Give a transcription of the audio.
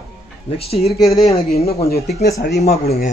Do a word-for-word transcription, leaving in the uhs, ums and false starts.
Next இருக்கிறதுலே எனக்கு இன்னும் கொஞ்சம் திக்னஸ் அதிகமாக கொடுங்க.